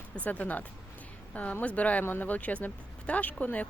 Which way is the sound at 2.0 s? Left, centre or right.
Left.